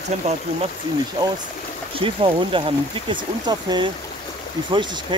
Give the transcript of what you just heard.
Temperatur macht es ihnen nicht aus. Schäferhunde haben ein dickes Unterfell. Die Feuchtigkeit